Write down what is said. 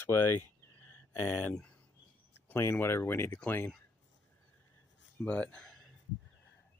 Way and clean whatever we need to clean. But